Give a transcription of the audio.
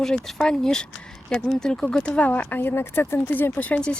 Dłużej trwa niż jakbym tylko gotowała, a jednak chcę ten tydzień poświęcić.